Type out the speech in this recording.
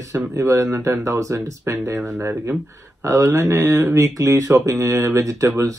ഈ പറയുന്ന 10,000 സ്പെൻഡ് ചെയ്യുന്നുണ്ടായിരിക്കും. അതുപോലെ തന്നെ weekly shopping, vegetables.